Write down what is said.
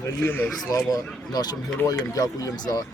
Слава нашим героям, дякуємо за.